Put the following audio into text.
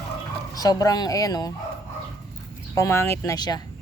Sobrang, ayan oh, pumangit na siya.